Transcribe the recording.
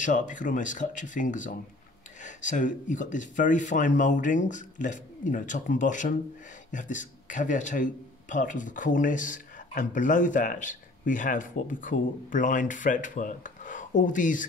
Sharp, you could almost cut your fingers on. So you've got this very fine mouldings, left, you know, top and bottom. You have this caveatto part of the cornice, and below that we have what we call blind fretwork. All these